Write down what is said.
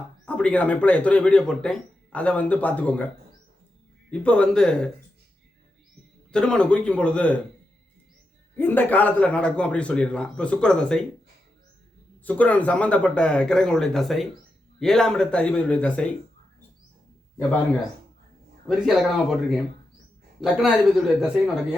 அப்படிங்கிற அமைப்பில் எத்தனையோ வீடியோ போட்டேன், அதை வந்து பார்த்துக்கோங்க. இப்போ வந்து திருமணம் குறிக்கும் பொழுது எந்த காலத்தில் நடக்கும் அப்படின்னு சொல்லிடலாம். இப்போ சுக்கிர தசை, சுக்கிரன் சம்பந்தப்பட்ட கிரகங்களுடைய தசை, ஏழாம் இடத்த அதிபதியுடைய தசை. இங்கே பாருங்கள், விருச்சிக லக்கணமாக போட்டிருக்கேன். லக்னாதிபதியுடைய தசையும் நடக்கும்.